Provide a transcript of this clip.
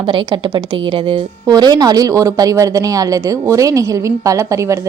நபரை கட்டுப்படுத்துகிறது. ஒரே நாளில் ஒரு பரிவர்த்தனை அல்லது ஒரே நிகழ்வின் பல பரிவர்த்தனை.